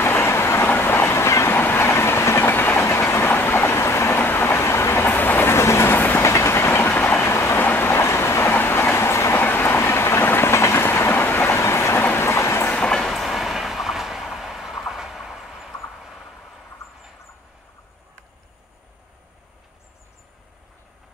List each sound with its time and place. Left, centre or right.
0.0 s train: left
4.2 s train: left
6.2 s train: left
7.2 s train: left
7.5 s train: left
7.9 s train: left
9.4 s train: left
12.0 s train: left
12.3 s train: left
12.7 s train: centre
13.0 s train: centre
14.9 s vehicle: centre
16.8 s squawk: left